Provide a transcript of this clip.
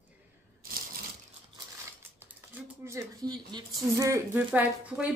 Du coup, j'ai pris les petits œufs de Pâques pour les